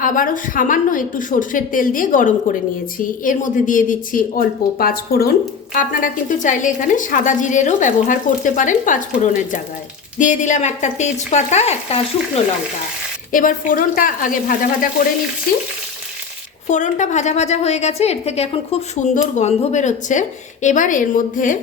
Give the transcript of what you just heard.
আবারও সামান্য একটু সর্ষের তেল দিয়ে গরম করে নিয়েছি। এর মধ্যে দিয়ে দিচ্ছি অল্প পাঁচফোড়ন। আপনারা কিন্তু চাইলে এখানে সাদা জিরেরও ব্যবহার করতে পারেন পাঁচফোড়নের জায়গায়। দিয়ে দিলাম একটা তেজপাতা, একটা শুকনো লঙ্কা। এবার ফোড়নটা আগে ভাজা ভাজা করে নিচ্ছি। ফোড়নটা ভাজা ভাজা হয়ে গেছে, এর থেকে এখন খুব সুন্দর গন্ধ বেরোচ্ছে। এবার এর মধ্যে